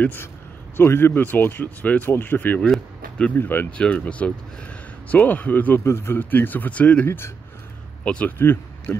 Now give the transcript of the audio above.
Jetzt. So, hitt hämmer 22. Februar 2020, wie mer sagt. So, so e bissel Ding zu verzähle hitt. Also, die,